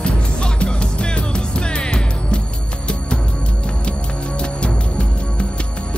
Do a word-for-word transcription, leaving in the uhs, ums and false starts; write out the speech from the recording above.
Suckers can't understand.